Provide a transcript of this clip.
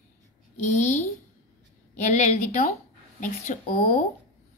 E L எழுதிட்டோம். Next O.